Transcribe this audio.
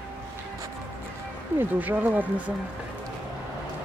Nieduży, ale ładny zamek.